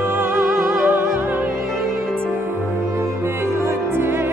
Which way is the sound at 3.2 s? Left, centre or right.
Right.